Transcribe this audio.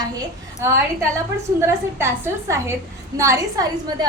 आहे आणि त्याला पण सुंदर असे टॅसल्स आहेत. नारी सारीजमध्ये.